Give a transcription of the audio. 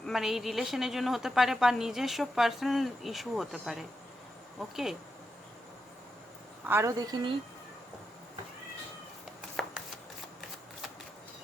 মানে এই রিলেশনের জন্য হতে পারে বা নিজস্ব পার্সোনাল ইস্যু হতে পারে। ওকে, আরও দেখিনি।